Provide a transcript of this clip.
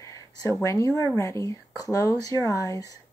So when you are ready, close your eyes.